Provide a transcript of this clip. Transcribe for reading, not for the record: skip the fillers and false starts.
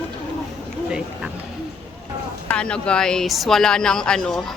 Wait lang. Ano guys, wala nang ano,